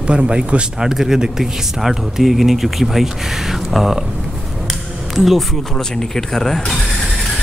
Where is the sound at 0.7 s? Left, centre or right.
Centre.